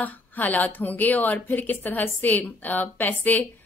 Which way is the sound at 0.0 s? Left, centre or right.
Left.